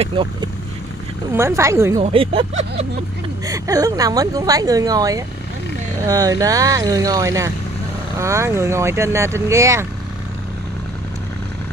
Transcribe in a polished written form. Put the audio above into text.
Ngồi. Mến phái người ngồi. Lúc nào Mến cũng phái người ngồi á. Đó, người ngồi nè. Đó, người ngồi trên ghe.